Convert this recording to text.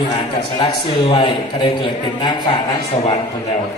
หารกับสลักซื่อไว้ก็ได้เกิดเป็นนางฟ้านางสวรรค์คนแล้ว